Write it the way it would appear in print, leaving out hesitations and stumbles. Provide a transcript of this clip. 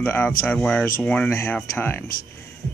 The outside wires 1.5 times.